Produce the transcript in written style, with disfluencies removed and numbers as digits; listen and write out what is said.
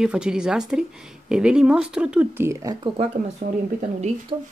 Io faccio i disastri e ve li mostro tutti. Ecco qua che mi sono riempita un dito.